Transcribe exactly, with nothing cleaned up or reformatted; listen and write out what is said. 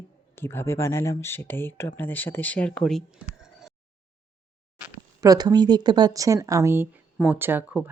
কিভাবে বানালাম সেটাই একটু আপনাদের সাথে শেয়ার করি। প্রথমেই দেখতে পাচ্ছেন আমি মোচা খুব।